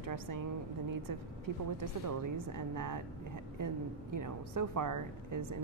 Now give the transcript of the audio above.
Addressing the needs of people with disabilities, and that, so far is in